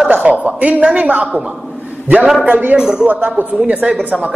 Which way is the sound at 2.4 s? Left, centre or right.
Right.